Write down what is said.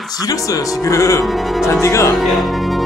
지렸어요, 지금. 잔디가.